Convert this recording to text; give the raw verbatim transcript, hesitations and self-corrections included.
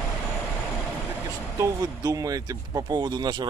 Что вы думаете по поводу нашей